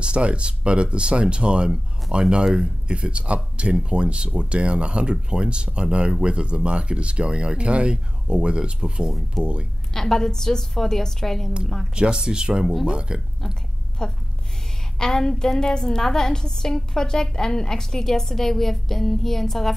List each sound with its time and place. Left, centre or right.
0.0 s speech: right
9.9 s a woman's voice: centre
11.9 s speech: right
14.0 s a woman's voice: left